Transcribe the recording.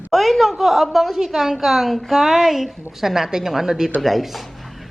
Ay, nakaabang si Kangkangkay. Buksan natin yung ano dito, guys.